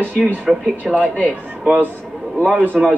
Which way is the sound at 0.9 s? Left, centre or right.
Right.